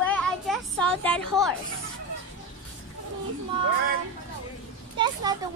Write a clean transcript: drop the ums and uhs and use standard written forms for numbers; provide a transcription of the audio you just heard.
Where I just saw that horse. Please, Mom. That's not the